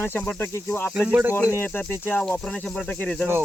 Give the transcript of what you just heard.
100% किंवा आपल्या जे 100%. फवारणी येतात त्याच्या वापरणे 100% रिझल्ट. हो.